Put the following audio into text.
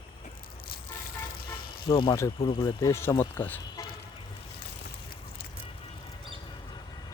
পুরো মাঠের ফুলগুলো বেশ চমৎকার।